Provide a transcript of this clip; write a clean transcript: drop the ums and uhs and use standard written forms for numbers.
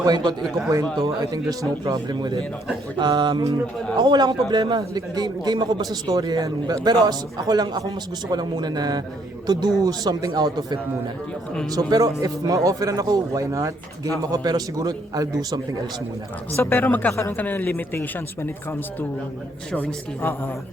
Kwento at ikukwento, I think there's no problem with it. Ako wala akong problema. Like, game ako basta story yan. Pero ako mas gusto ko lang muna na to do something out of it muna. So, pero if ma-offeran ako, why not? Game ako, pero siguro I'll do something else muna. So pero magkakaroon ka na ng limitations when it comes to Showing skin. Oo.